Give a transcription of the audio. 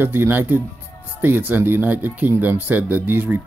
The United States and the United Kingdom said that these